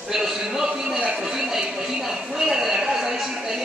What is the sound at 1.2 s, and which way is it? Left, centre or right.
Speech, centre.